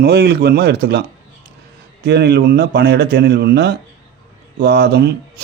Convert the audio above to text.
நோய்களுக்கு வேணுமா எடுத்துக்கலாம். தேனில் உண்ண பனையடை தேனில் உண்ண வாதம்.